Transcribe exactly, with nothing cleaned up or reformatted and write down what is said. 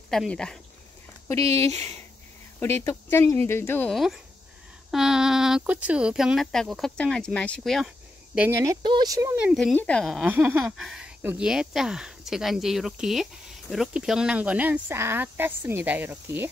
답니다. 우리 우리 독자님들도 어, 고추 병났다고 걱정하지 마시고요. 내년에 또 심으면 됩니다. 여기에 자, 제가 이제 요렇게 요렇게 병난 거는 싹 땄습니다. 요렇게.